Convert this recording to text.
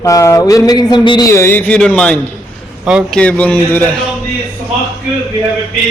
We are making some video, if you don't mind. Okay বন্ধুরা। On the stomach, we have a.